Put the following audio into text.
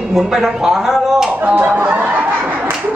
หมุนไปทางขวา5 รอบ